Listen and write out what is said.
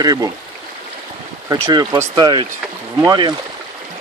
Рыбу. Хочу ее поставить в море.